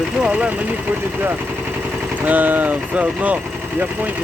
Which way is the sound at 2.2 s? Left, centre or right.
Right.